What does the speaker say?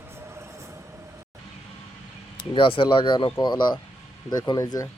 গাছে লাগানো কলা দেখুন, এই যে।